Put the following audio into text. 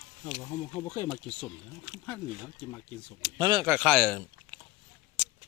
เฮาบ่เคยมากินส้มนะ ภาคเหนือกินมากินส้ม มันคล้ายๆ